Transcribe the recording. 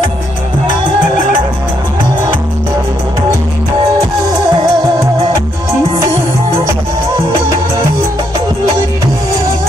(no speech)